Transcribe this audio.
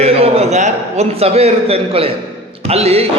Sir, ಒಂದು ಸಭೆ ಇರುತ್ತೆ ಅನ್ಕೊಳ್ಳಿ, ಅಲ್ಲಿ.